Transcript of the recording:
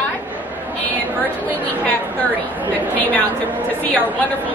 And virtually we have 30 that came out to see our wonderful